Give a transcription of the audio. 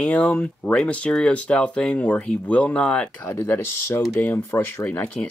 Damn Rey Mysterio style thing where he will not. God, dude, that is so damn frustrating. I can't